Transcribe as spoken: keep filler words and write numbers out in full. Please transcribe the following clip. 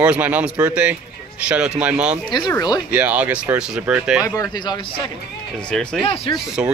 Tomorrow's my mom's birthday. Shout out to my mom. Is it really? Yeah, August first is her birthday. My birthday's August second. Is it seriously? Yeah, seriously. So we're